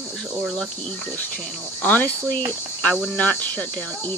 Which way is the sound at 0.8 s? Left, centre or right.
Left.